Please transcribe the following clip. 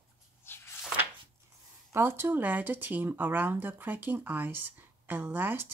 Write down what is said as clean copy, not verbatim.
Balto led the team around the cracking ice. At last,